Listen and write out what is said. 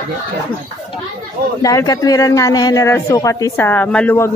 Dahil katwiran nga ni General Sukat sa maluwag.